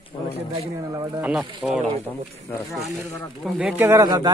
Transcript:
अन्ना, थोड़ा हटो, जरा। तुम देख के जरा।